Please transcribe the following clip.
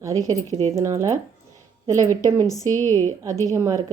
அதிகரிக்குது. இதனால் இதில் விட்டமின் சி அதிகமாக இருக்குது.